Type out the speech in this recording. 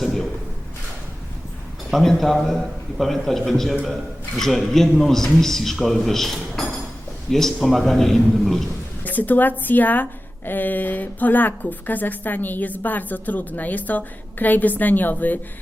Cegiełką. Pamiętamy i pamiętać będziemy, że jedną z misji szkoły wyższej jest pomaganie innym ludziom. Sytuacja Polaków w Kazachstanie jest bardzo trudna. Jest to kraj wyznaniowy.